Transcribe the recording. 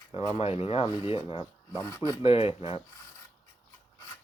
แต่ว่าไม้นี่งามอีหลีนะครับดำปืดเลยนะครับ